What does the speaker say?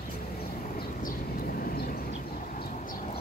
(no speech)